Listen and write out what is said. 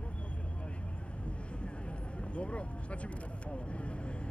Dobro, šta ćemo?